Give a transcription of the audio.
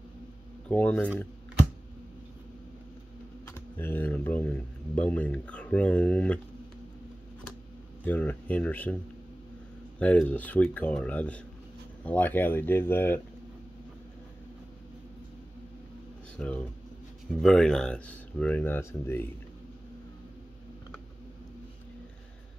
Gorman. And a Bowman Chrome. Gunnar Henderson. That is a sweet card. I like how they did that. So, very nice. Very nice indeed.